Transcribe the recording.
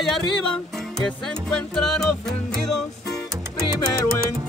Allá arriba que se encuentran ofendidos, primero en